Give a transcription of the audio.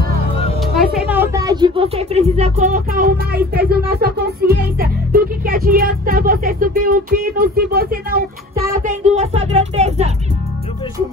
Mas sem maldade, você precisa colocar o mais peso na sua consciência. Do que adianta você subir o pino se você não tá vendo a sua grandeza? Eu vejo.